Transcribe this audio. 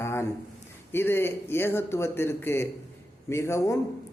இது ஏகத்துவத்திற்கு மிகவும்